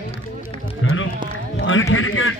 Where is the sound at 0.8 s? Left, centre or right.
Left.